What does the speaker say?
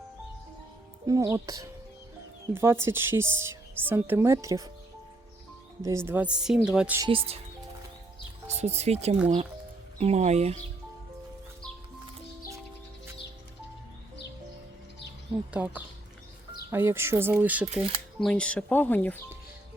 Ну от 26 сантиметрів, десь 27-26 суцвіття має. Ну так. А якщо залишити менше пагонів,